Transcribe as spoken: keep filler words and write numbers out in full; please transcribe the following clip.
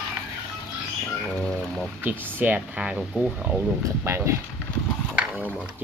Ồ, một chiếc xe thang cứu hộ luôn các bạn. Ồ, một.